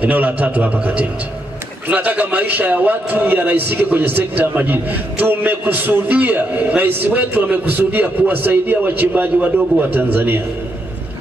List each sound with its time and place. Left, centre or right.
0.0 s a man's voice: right